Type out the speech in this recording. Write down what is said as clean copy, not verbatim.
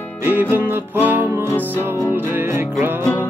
Even the palmer's old grass.